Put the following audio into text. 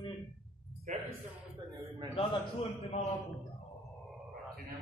Tebi sam uzdanje ili meni? Da, čujem te malo. Znači,